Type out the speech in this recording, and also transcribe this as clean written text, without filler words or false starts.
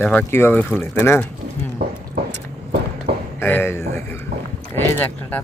টেপা কিভাবে ফুলে, তাই না? এই যে দেখেন, এই যে একটা।